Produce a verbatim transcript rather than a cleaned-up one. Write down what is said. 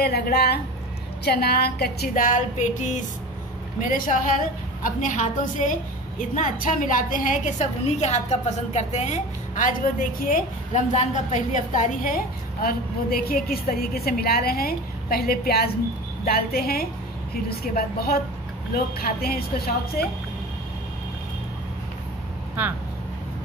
रगड़ा, चना, कच्ची दाल, पेटीस। मेरे शौहर अपने हाथों से इतना अच्छा मिलाते हैं कि सब उन्हीं के हाथ का पसंद करते हैं। आज वो देखिए रमज़ान का पहली अफ्तारी है और वो देखिए किस तरीके से मिला रहे हैं। पहले प्याज डालते हैं, फिर उसके बाद बहुत लोग खाते हैं इसको शौक से। हाँ।